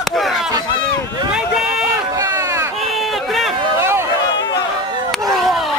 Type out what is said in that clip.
¡Venga! ¡Otra!